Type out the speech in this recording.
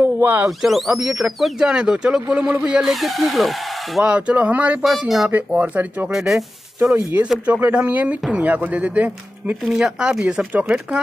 वाह चलो अब ये ट्रक को जाने दो। चलो गोलू मोलू भैया लेके निकलो। वाह चलो हमारे पास यहाँ पे और सारी चॉकलेट है। चलो ये सब चॉकलेट हम ये मिट्टू मियाँ को दे देते हैं। मिट्टू मियाँ आप ये सब चॉकलेट खा।